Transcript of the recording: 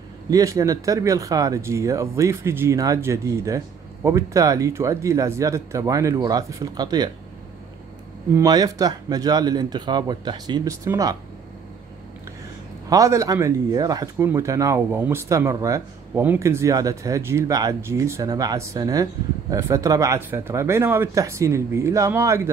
ليش؟ لأن التربية الخارجية تضيف لجينات جديدة، وبالتالي تؤدي إلى زيادة التباين الوراثي في القطيع، مما يفتح مجال للانتخاب والتحسين باستمرار. هذا العملية راح تكون متناوبة ومستمرة، وممكن زيادتها جيل بعد جيل، سنة بعد سنة، فترة بعد فترة. بينما بالتحسين البيئي لا، ما أقدر.